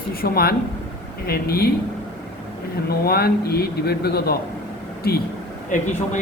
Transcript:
সমান N E N one E divide by কত? টি। একই সময়।